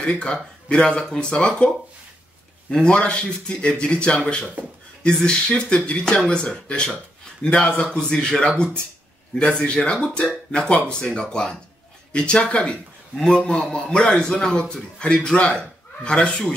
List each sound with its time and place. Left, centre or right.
0.0 s speech: left
2.7 s a man's voice: centre
7.7 s a man's voice: left